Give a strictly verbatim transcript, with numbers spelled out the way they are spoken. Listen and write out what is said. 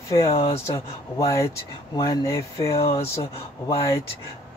Feels white when it feels white.